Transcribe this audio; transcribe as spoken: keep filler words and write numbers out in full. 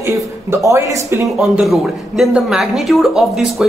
If the oil is spilling on the road, then the magnitude of this.